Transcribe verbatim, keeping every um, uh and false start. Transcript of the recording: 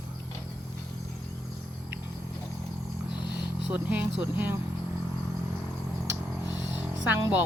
สดแห้งสดแห้ง สั่งบอก